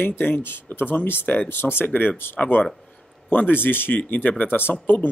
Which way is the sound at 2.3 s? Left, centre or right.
Left.